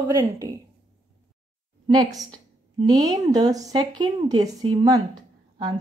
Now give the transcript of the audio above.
Sovereignty. Next, name the second Desi month.